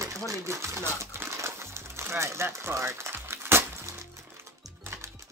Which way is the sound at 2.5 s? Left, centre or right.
Right.